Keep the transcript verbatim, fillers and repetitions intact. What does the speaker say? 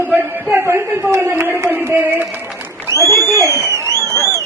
ದೊಡ್ಡ ಸಂಕಲ್ಪವನ್ನು ಮಾಡಿಕೊಂಡಿದ್ದೇವೆ. ಅದಕ್ಕೆ.